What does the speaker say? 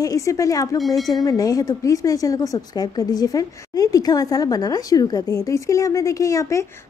इससे पहले आप लोग मेरे चैनल में नए हैं तो प्लीज़ मेरे चैनल को सब्सक्राइब कर दीजिए फ्रेंड। तीखा मसाला बनाना शुरू करते हैं। तो इसके लिए हमने देखिए यहाँ पे